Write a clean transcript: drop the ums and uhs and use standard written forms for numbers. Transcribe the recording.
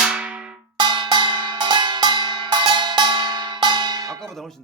아까보다 훨씬.